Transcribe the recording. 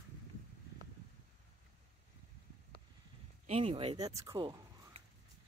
Anyway, that's cool.